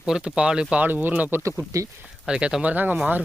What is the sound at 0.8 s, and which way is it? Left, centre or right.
Speech, right.